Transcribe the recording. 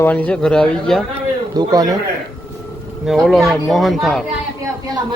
લેવાની છે, ઘરે આવી ગયા દુકાને. ને ઓલો હે મોહન થાળ.